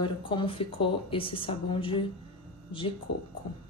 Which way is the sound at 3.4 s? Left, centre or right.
Centre.